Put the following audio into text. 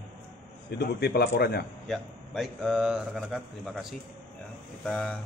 Itu bukti pelaporannya. Ya, baik rekan-rekan, terima kasih. Ya, kita.